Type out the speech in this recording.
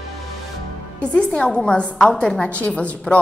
Existem algumas alternativas de prova.